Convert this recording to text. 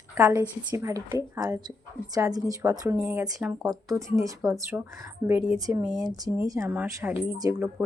কাল এসেছি বাড়িতে, আর যা জিনিসপত্র নিয়ে গেছিলাম, কত জিনিসপত্র বেরিয়েছে, মেয়ের জিনিস, আমার শাড়ি যেগুলো।